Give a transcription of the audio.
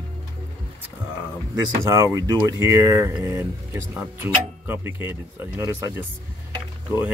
This is how we do it here, and it's not too complicated. You notice I just go ahead.